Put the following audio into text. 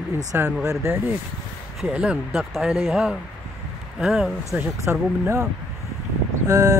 الإنسان وغير ذلك. فعلا الضغط عليها، خصناش نقتربوا منها.